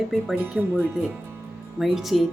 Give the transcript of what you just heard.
தலைப்பை படிக்கும் பொழுதே மகிழ்ச்சியை.